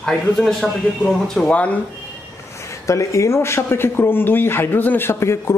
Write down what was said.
হাইড্রোজেনের সাপেক্ষে ক্রম হচ্ছে 1। তাহলে এনওর সাপেক্ষে ক্রম 2, হাইড্রোজেনের সাপেক্ষে ক্রম।